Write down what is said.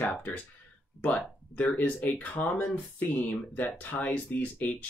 Chapters. But there is a common theme that ties these 8